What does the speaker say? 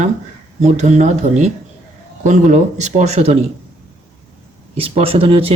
মূর্ধন্য ধ্বনি। কোনগুলো স্পর্শধ্বনি? স্পর্শধ্বনি হচ্ছে।